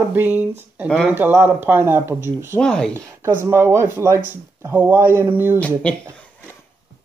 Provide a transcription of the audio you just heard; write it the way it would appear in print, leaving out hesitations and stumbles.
Of beans and drink a lot of pineapple juice. Why? Because my wife likes Hawaiian music.